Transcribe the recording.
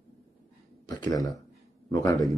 Pakilala. No kana dagi.